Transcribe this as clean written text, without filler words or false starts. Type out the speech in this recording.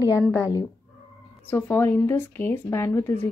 N value. So for in this case, bandwidth is